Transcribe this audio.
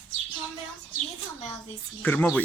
Tam beyaz. Niye tam beyaz değilsin? Kırma bu.